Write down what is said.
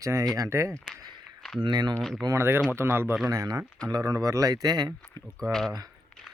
అంటే నేను ఇప్పుడు మన దగ్గర మొత్తం 4 బర్రెలు ఉన్నాయన్న. అందులో 2 బర్రెలు అయితే ఒక.